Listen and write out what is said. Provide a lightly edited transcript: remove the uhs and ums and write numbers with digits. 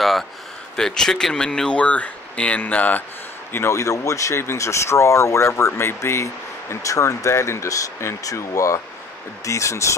that chicken manure in, you know, either wood shavings or straw or whatever it may be, and turn that into decent